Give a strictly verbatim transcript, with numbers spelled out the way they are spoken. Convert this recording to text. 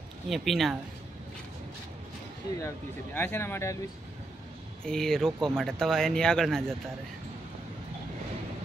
અહીંયા પીના આવે. કેવી આવતી છે? આ શેના માટે આલ્યું છે? એ રોકવા માટે, તવા એની આગળ ના જતા રહે.